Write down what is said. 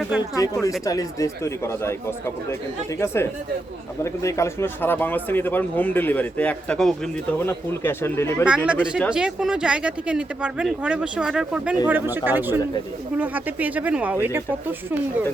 যে কোনো stylish dress তৈরি করা যায় গস কাপড় দিয়ে কিন্তু, ঠিক আছে? আপনারা কিন্তু এই কালেকশন সারা বাংলাদেশে নিতে পারেন হোম ডেলিভারিতে, এক টাকাও অগ্রিম দিতে হবে না, full cash on delivery. বাংলাদেশের যে কোনো জায়গা থেকে নিতে পারবেন, ঘরে বসে অর্ডার করবেন, ঘরে বসে কালেকশন গুলো হাতে পেয়ে যাবেন। ওয়াও, এটা কত সুন্দর।